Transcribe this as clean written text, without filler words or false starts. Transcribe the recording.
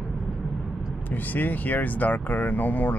You see, here is darker, no more